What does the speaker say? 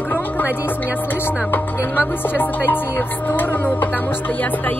Громко, надеюсь, меня слышно. Я не могу сейчас отойти в сторону, потому что я стою.